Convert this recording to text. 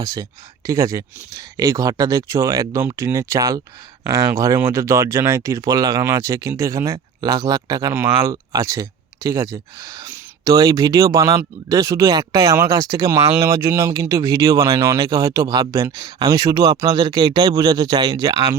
আসে, ঠিক আছে। এই ঘরটা দেখছো একদম টিনের চাল, ঘরের মধ্যে দরজা নাই, তিরপল লাগানো আছে, কিন্তু এখানে লাখ লাখ টাকার মাল আছে, ঠিক আছে। তো এই ভিডিও বানাতে শুধু একটাই, আমার কাছ থেকে মাল নেওয়ার জন্য আমি কিন্তু ভিডিও বানাই না। অনেকে হয়তো ভাববেন, আমি শুধু আপনাদেরকে এটাই বোঝাতে চাই যে আমি।